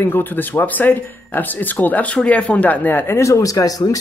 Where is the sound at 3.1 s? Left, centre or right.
Left.